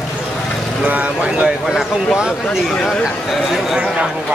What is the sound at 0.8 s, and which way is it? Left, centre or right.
Speech, right.